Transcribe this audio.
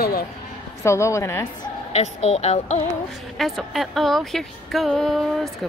Solo. Solo with an S? S-O-L-O. S-O-L-O. Here he goes. Good.